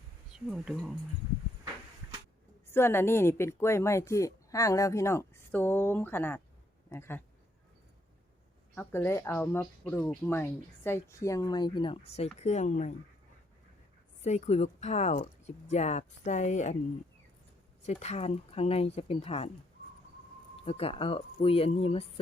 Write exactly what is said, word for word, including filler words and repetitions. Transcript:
ช่อดอกมา ส่วนอันนี้นี่เป็นกล้วยไม้ที่ห้างแล้วพี่น้องโสมขนาดนะคะ เขาก็เลยเอามาปลูกใหม่ ใส่เคียงใหม่พี่น้องใส่เครื่องใหม่ ใส่ขุยบักพร้าวหยาบๆใส่อัน ใส่ถ่านข้างในจะเป็นถ่าน แล้วก็เอาปุ๋ยอันนี้มา